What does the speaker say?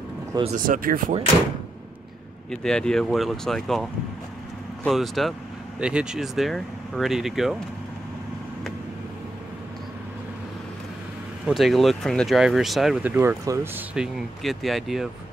I'll close this up here for you. Get the idea of what it looks like all closed up. The hitch is there, ready to go. We'll take a look from the driver's side with the door closed so you can get the idea of